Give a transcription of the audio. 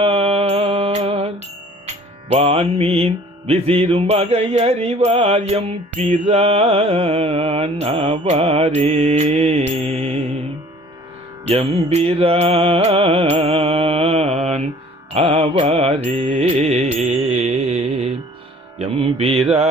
வான்மீன் விசிறும் வகையறிவார் எம்பிரான் ஆவாரே. எம்பிரான் ஆவாரே. எம்பிரா.